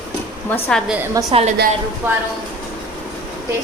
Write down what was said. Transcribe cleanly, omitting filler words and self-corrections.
મસાલેદાર રૂપારું.